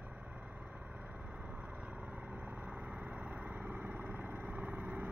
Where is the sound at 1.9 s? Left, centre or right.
Right.